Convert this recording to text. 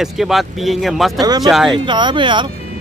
इसके बाद पियेंगे मस्त चाय। यार।